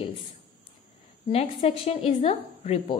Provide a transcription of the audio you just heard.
Next section is the report.